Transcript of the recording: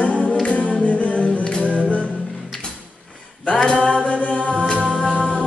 Ba-da-ba-da.